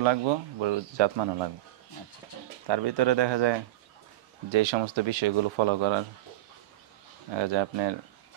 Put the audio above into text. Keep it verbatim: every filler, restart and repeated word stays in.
লাগবো, গরুর জাতমানও লাগবে। আচ্ছা আচ্ছা। তার ভিতরে দেখা যায় যে সমস্ত বিষয়গুলো ফলো করার, দেখা যায় আপনার।